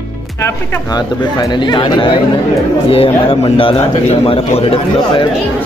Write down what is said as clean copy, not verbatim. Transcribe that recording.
हाँ तो भाई फाइनली ये बनाया हमने, ये हमारा मंडाला, ये हमारा पॉजिटिव कप है।